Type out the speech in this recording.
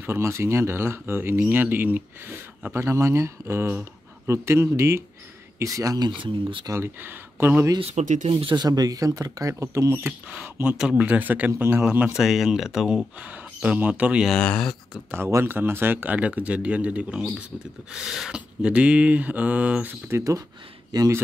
Informasinya adalah ininya di ini apa namanya, rutin diisi angin seminggu sekali. Kurang lebih seperti itu yang bisa saya bagikan terkait otomotif motor berdasarkan pengalaman saya yang nggak tahu motor ya, ketahuan karena saya ada kejadian, jadi kurang lebih seperti itu. Jadi seperti itu yang bisa.